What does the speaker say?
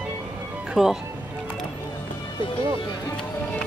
Cool. Pretty cool.